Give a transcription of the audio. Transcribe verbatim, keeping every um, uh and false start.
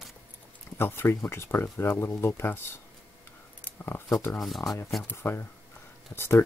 L three, which is part of that little low pass uh, filter on the I F amplifier. That's thirteen.